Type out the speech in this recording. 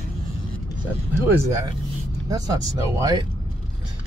Who is that? That's not Snow White.